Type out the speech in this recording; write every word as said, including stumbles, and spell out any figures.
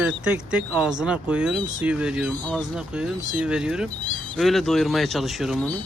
Böyle tek tek ağzına koyuyorum, suyu veriyorum. Ağzına koyuyorum, suyu veriyorum. Öyle doyurmaya çalışıyorum onu.